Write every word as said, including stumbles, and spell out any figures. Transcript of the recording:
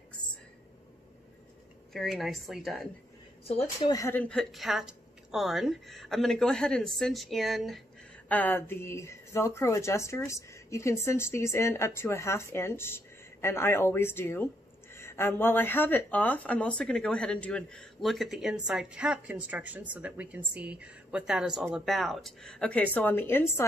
Very nicely done. So let's go ahead and put Cat on. I'm gonna go ahead and cinch in uh, the Velcro adjusters. You can cinch these in up to a half inch, and I always do. Um, while I have it off, I'm also gonna go ahead and do a look at the inside cap construction so that we can see what that is all about. Okay, so on the inside,